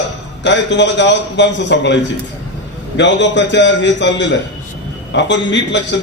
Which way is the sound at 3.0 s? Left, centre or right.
Left.